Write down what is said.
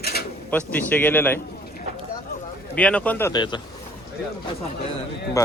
3500 गेलेला आहे. बियाणं कोणतं होतं याचं? बरं.